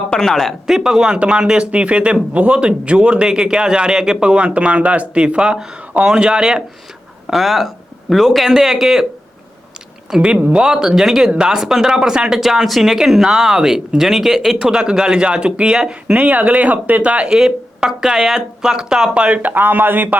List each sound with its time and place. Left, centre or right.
0.1 s speech: centre
0.7 s speech: centre
1.5 s a man's voice: right
4.2 s a man's voice: right
7.3 s speech: centre
10.1 s speech: right
11.3 s speech: centre
12.4 s speech: centre
14.6 s a man's voice: right
16.1 s speech: right
17.2 s speech: centre
19.1 s a man's voice: right
19.4 s speech: right